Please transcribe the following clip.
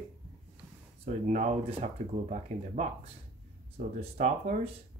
So now just have to go back in the box. So the stoppers.